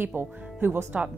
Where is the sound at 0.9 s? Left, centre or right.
Right.